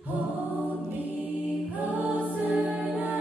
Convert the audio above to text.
Hold me closer.